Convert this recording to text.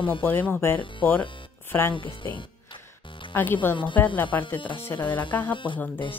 Como podemos ver, por Frankenstein. Aquí podemos ver la parte trasera de la caja, pues donde